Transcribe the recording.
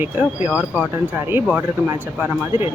Pure cotton saree, பார்டருக்கு match-up ஆகிற மாதிரி.